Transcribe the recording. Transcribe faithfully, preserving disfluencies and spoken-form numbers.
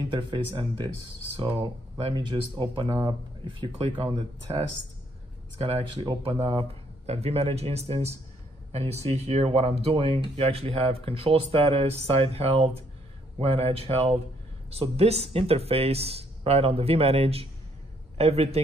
Interface and this. So let me just open up. If you click on the test, it's gonna actually open up that vManage instance. And you see here what I'm doing. You actually have control status, site health, W A N edge health. So this interface, right on the vManage, everything.